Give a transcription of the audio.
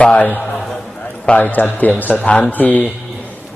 ฝ่ายจัดเตรียมสถานที่